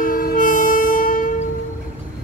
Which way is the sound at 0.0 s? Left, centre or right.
Left.